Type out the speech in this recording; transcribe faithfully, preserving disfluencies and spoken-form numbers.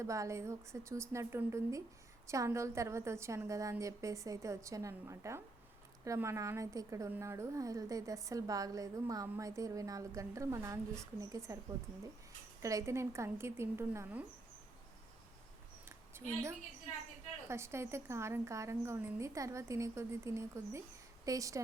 బాగాలేదు, ఒకసారి చూసినట్టు ఉంటుంది. చాలా రోజుల తర్వాత వచ్చాను కదా అని చెప్పేసి అయితే వచ్చాను అనమాట. ఇక్కడ మా నాన్న అయితే ఇక్కడ ఉన్నాడు. హెల్త్ అయితే అస్సలు బాగలేదు. మా అమ్మ అయితే ఇరవై నాలుగు గంటలు మా నాన్న చూసుకునేకే సరిపోతుంది. ఇక్కడైతే నేను కంకి తింటున్నాను, చూద్దాం. ఫస్ట్ అయితే కారం కారంగా ఉండింది, తర్వాత తినే కొద్దీ తినే కొద్దీ టేస్ట్.